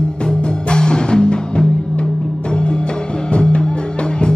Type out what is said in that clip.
(no speech)